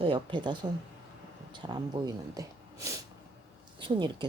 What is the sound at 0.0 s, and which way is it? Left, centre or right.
Speech, centre.